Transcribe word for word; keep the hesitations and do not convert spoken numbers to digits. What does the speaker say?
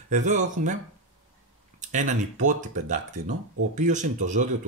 Εδώ έχουμε έναν ιππότη πεντάκτινο, ο οποίος είναι το ζώδιο του.